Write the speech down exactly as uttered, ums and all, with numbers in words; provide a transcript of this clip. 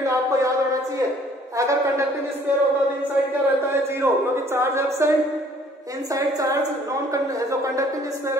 आपको याद होना चाहिए। अगर कंडक्टिंग स्फीयर होता तो इनसाइड क्या रहता है? जीरो, क्योंकि charge absent, inside charge non जो कंडक्टिंग स्फीयर।